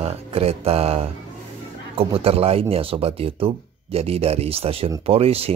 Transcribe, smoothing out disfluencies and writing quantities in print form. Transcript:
Kereta Commuter Line ya Sobat YouTube. Jadi dari stasiun Poris.